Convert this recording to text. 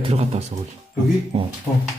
들어갔다 왔어, 거기. 여기? 어.